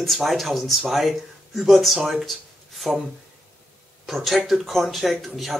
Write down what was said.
2002 überzeugt vom Protected Contact und ich hatte